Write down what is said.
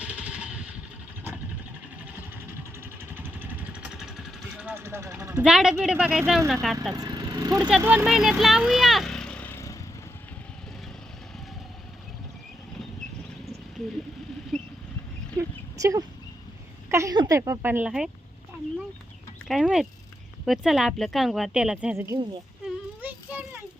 झाड बिड बघाय जाऊ नका आताच, पुढच्या 2 महिन्यात लावूया. चुप. काय होतंय पप्पांना? हाय काय माहित. बरं चला, आपलं कांगवा तेलाचं ह्याचं घेऊन या.